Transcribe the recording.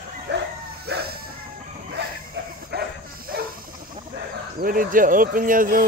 Where did you open your